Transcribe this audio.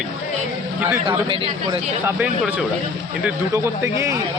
কিন্তু সাবমেরিন করেছে। সাবমেরিন করেছে ওরা, কিন্তু দুটো করতে গিয়েই।